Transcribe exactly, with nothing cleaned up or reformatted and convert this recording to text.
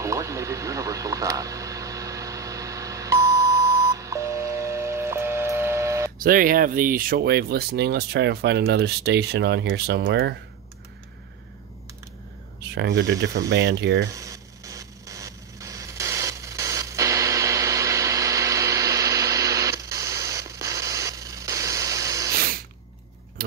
Coordinated Universal Time. So there you have the shortwave listening. Let's try and find another station on here somewhere. Let's try and go to a different band here.